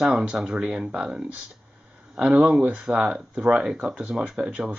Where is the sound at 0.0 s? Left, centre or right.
Centre.